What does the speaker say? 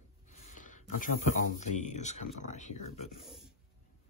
I'm trying to put all these kind of right here, but.